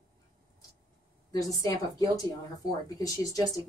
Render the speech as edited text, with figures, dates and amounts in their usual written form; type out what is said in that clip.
There's a stamp of guilty on her forehead because she's just